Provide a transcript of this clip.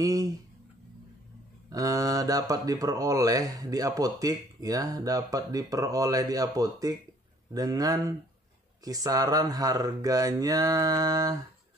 Dapat diperoleh di apotik ya, dapat diperoleh di apotik dengan kisaran harganya.